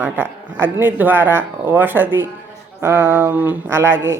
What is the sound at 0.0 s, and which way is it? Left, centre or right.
A woman's voice, right.